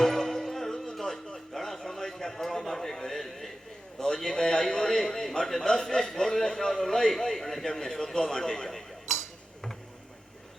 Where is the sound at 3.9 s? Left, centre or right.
Centre.